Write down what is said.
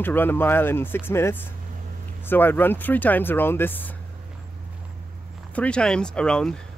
To run a mile in 6 minutes. So I'd run 3 times around this, 3 times around.